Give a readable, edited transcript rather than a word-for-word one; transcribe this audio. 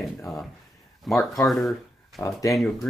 Mark Carter, Daniel Green.